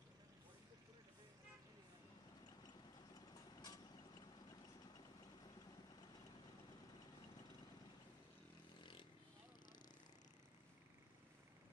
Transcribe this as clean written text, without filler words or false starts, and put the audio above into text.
(no speech)